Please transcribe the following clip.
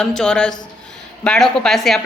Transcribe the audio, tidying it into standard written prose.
લંબચોરસ બાળકો પાસે.